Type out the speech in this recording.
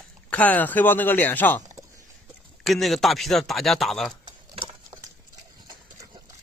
看黑豹那个脸上，跟那个大皮蛋打架打的。